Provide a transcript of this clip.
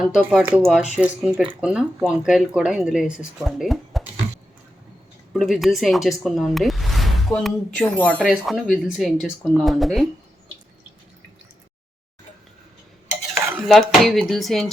దాంతోపాటు వాష్ చేసుకుని పెట్టుకున్న వంకాయలు కూడా ఇందులో వేసేసుకోండి. ఇప్పుడు విజిల్స్ వేయించేసుకుందాం అండి. కొంచెం వాటర్ వేసుకుని విజిల్స్ వేయించేసుకుందాం అండి. ఇలా 3 విజిల్స్.